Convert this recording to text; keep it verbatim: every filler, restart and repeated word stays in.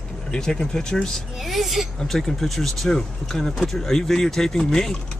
Are you taking pictures? Yes. I'm taking pictures too. What kind of picture? Are you videotaping me?